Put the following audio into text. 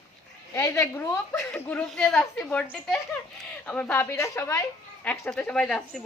এই যে group group নিয়ে যাচ্ছি ভোট দিতে, আমার ভাবিরা সবাই একসাথে সবাই যাচ্ছি।